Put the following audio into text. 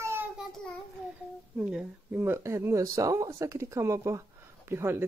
Jeg vil godt lege med dem. Ja, vi må have dem ud at sove, og så kan de komme op og blive holdt lidt.